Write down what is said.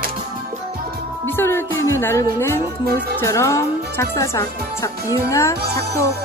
미소를 띄우며 나를 보는 그 모습처럼 작사 이윤아, 작곡.